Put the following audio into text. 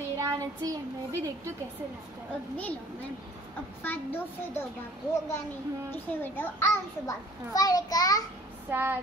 आना चाहिए। मैं भी देखती हूँ कैसे लगता है। अब भी लो मैम, अब 5 दो से दो भाग होगा नहीं, इसे बेटा 8 भाग। फर्क 7।